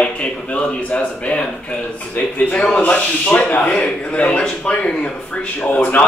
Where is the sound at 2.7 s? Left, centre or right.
Left.